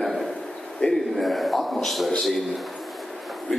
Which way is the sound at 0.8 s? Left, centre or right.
Left.